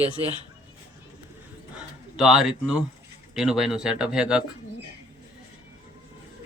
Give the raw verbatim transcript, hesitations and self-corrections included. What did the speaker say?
છે. તો આ રીતનું ટીનુભાઈનું સેટઅપ છે કાક.